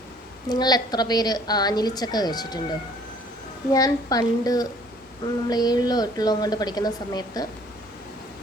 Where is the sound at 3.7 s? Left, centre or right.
Centre.